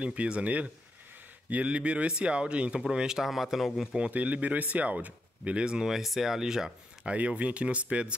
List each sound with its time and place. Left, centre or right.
0.0 s speech: right; by 3.9 s centre
4.1 s speech: right; by 7.1 s centre
7.1 s speech: right